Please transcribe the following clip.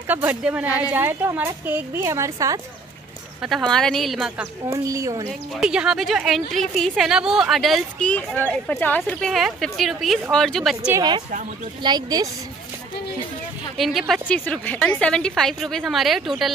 का बर्थडे मनाया जाए तो हमारा केक भी है हमारे साथ, मतलब हमारा नहीं, इल्मा का, ओनली ओन। यहाँ पे जो एंट्री फीस है ना वो अडल्ट की 50 रुपये है, 50 रुपीज़, और जो बच्चे हैं लाइक this इनके 25 रुपये, 175 रुपीज़ हमारे टोटल।